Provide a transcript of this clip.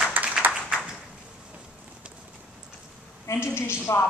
Introduce Bob.